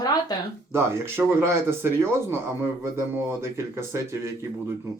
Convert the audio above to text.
Грати. Да, якщо ви граєте серйозно, а ми введемо декілька сетів, які будуть, ну,